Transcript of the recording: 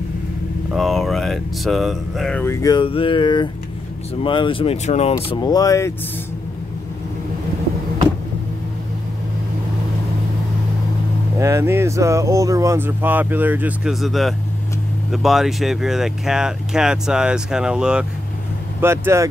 All right, so there we go there. Some mileage. Let me turn on some lights. And these older ones are popular just because of the body shape here, that cat's eyes kind of look. But